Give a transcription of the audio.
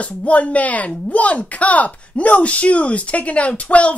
One man, one cup, no shoes, taking down 12